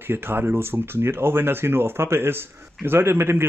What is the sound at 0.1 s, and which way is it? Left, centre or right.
Speech, right.